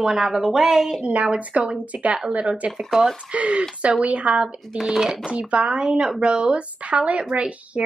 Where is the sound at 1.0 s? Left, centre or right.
Right.